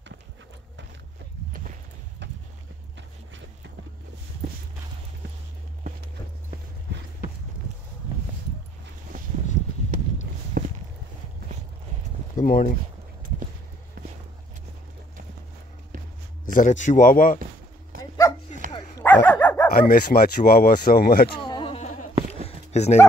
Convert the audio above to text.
Good morning. Is that a Chihuahua? I think she's part Chihuahua. I miss my Chihuahua so much. His name